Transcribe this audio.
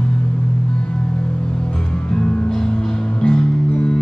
(no speech)